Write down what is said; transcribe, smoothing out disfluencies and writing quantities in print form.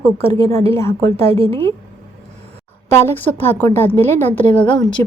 ಕುಕ್ಕರ್ಗೆ ನಾನಿಲ್ಲಿ ಹಾಕ್ಕೊಳ್ತಾ ಇದ್ದೀನಿ. ಪಾಲಕ್ ಸೊಪ್ಪು ಹಾಕ್ಕೊಂಡಾದ್ಮೇಲೆ ನಂತರ ಇವಾಗ ಹುಂಚಿ.